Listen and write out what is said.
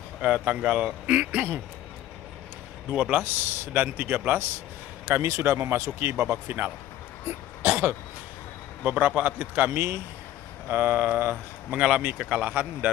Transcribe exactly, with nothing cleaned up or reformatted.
Eh, tanggal dua belas dan tiga belas kami sudah memasuki babak final. Beberapa atlet kami eh, mengalami kekalahan dan